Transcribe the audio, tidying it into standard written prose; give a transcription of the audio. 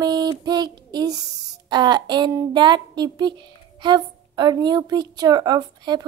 Pig and Daddy Pig have a new picture of Peppa.